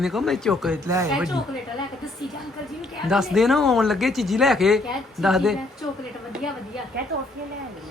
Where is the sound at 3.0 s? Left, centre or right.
Centre.